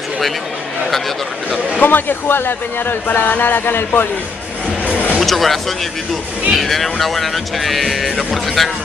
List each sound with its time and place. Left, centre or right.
1.8 s speech: left
5.2 s speech: centre